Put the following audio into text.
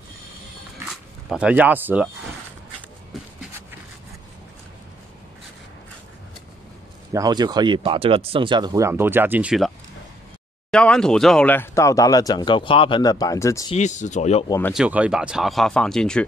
把它压实了，然后就可以把这个剩下的土壤都加进去了。加完土之后呢，到达了整个花盆的70%左右，我们就可以把茶花放进去。